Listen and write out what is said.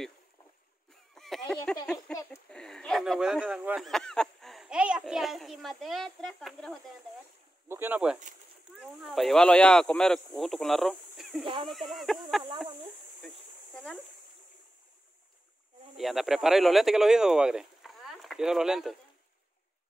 Ey, este. No voy a San Juan. Ey, aquí más de 3 cangrejos deben de ver. Busque una pues. Para llevarlo allá a comer junto con el arroz. Ya voy a meter los audífonos al agua, ¿no? Sí. Y anda, prepara y los lentes que los hizo, Bagre. ¿Ah? ¿Qué hizo los lentes?